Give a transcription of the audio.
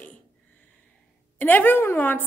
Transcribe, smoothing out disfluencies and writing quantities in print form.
And everyone wants